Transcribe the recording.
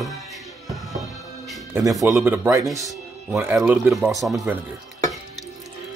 And then for a little bit of brightness, we want to add a little bit of balsamic vinegar.